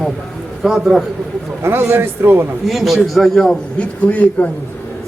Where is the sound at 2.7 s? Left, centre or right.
Centre.